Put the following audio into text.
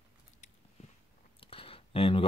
And we've got